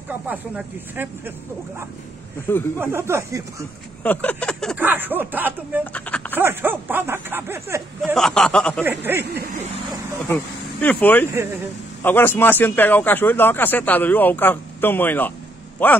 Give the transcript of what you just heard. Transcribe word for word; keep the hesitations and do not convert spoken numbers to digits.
Ficar passando aqui sempre nesse lugar. Quando eu tô aqui, o cachorro tá do mesmo, só o pau na cabeça dele. E foi. Agora se o Marciano pegar o cachorro, ele dá uma cacetada, viu? Olha o carro tamanho lá. Olha.